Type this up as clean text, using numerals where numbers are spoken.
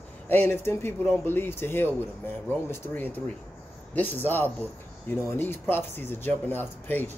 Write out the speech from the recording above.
Hey, and if them people don't believe, to hell with them, man. Romans 3:3. This is our book, you know, and these prophecies are jumping off the pages.